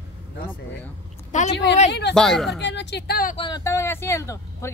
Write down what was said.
No sé. Dale, pues. Vaya. ¿Por qué no chistaba cuando estaban haciendo? Porque